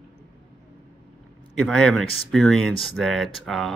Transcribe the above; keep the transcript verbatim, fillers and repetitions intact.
If I have an experience that uh,